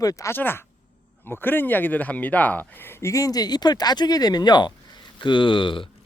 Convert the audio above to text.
잎을 따줘라, 뭐 그런 이야기들을 합니다. 이게 이제 잎을 따주게 되면요, 그